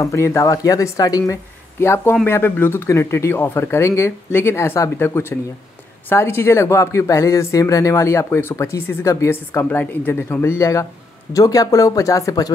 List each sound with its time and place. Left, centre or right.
0.0 s speech: left
1.3 s speech: left
9.3 s speech: left
10.6 s speech: left